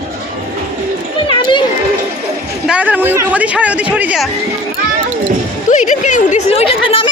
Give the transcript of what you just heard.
দাঁড়া দাঁড়া, মুই উঠে ওদি সরে, ওদি সরে যা। তুই এটা কেন উঠেছিস? ওইটা তো নামে।